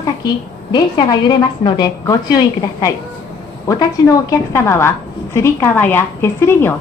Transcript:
先、電車が揺れますのでご注意ください。お立ちのお客様は、つり革や手すりにお